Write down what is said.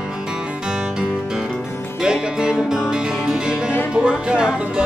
Wake up in the morning and leave that pork chop.